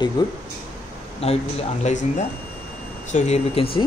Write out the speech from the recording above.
Good. Now it will analyzing the, so here we can see.